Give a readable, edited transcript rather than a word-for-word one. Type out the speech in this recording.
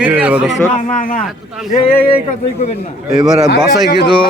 হয়ে গেল দর্শক। এবার বাছাই কিন্তু।